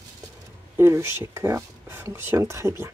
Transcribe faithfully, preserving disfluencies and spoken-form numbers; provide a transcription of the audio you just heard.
Et le shaker fonctionne très bien.